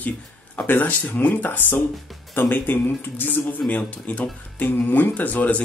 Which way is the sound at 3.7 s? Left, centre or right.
Left.